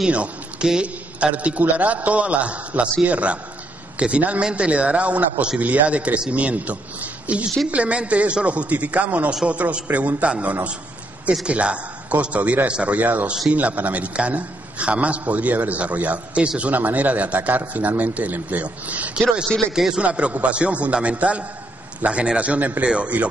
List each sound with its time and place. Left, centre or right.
0.1 s a man's voice: right
19.7 s a man's voice: centre
20.0 s a man's voice: right